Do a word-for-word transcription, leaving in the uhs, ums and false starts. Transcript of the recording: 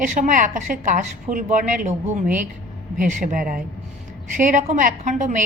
এ সময় আকাশে কাশফুল বর্ণের লঘু মেঘ ভেসে বেড়ায়। সেই রকম একখণ্ড মেঘ।